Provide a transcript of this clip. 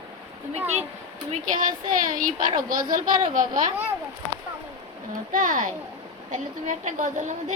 তুমি কি হচ্ছে ই পারো, গজল পারো বাবা? ও, তাই? তাহলে তুমি একটা গজল আমাদের।